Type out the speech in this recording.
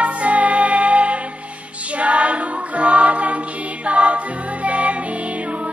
Și-a lucrat în chip atât de minunat.